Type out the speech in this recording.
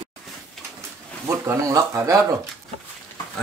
Vut ka nung lak ka da ro.